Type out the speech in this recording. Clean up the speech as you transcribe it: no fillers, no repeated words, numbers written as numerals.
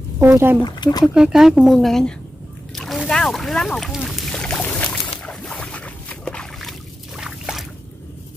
Ôi đây một cái con mương này cả nhà. Mương cá ụt dữ lắm ụt luôn.